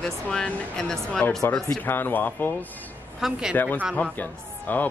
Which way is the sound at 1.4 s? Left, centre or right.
Left.